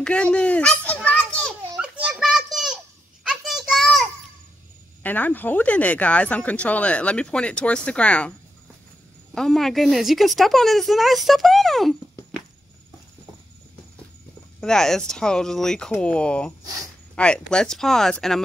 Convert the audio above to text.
Goodness. I see Pocky. I see Pocky. I see ghost. And I'm holding it, guys. I'm controlling it. Let me point it towards the ground. Oh my goodness. You can step on it and I step on them. That is totally cool. All right, let's pause and I'm